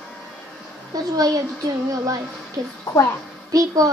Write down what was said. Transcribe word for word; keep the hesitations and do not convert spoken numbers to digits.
That's what you have to do in real life, because Crap. People.